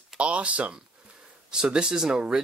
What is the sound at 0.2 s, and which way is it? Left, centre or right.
Speech, right.